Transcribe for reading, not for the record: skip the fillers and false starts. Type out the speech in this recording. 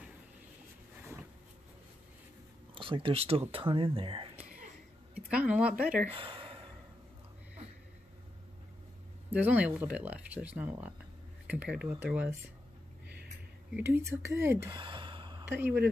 Looks like there's still a ton in there. It's gotten a lot better. There's only a little bit left. There's not a lot compared to what there was. You're doing so good. I thought you would have.